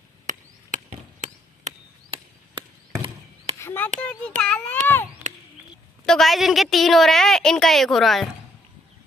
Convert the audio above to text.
तो गाइस इनके 3 हो रहे हैं, इनका 1 हो रहा है।